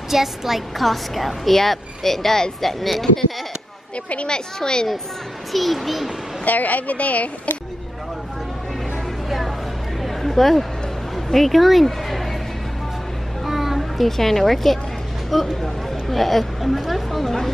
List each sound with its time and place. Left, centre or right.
0.1 s a woman's voice: centre
4.3 s speech: centre
5.5 s a woman's voice: centre
6.4 s speech: left
10.0 s a sound: centre
11.3 s speech: centre
13.5 s children playing: centre
15.2 s speech: centre